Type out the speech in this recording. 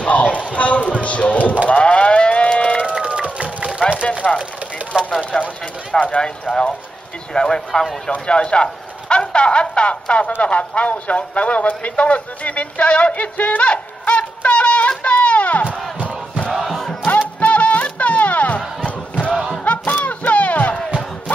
号潘武雄。来，来现场，屏东的乡亲，大家一起来哦，一起来为潘武雄叫一下，安打安打，大声的喊潘武雄，来为我们屏东的子弟兵加油，一起来，安打啦安打，安打啦安打，那潘武雄。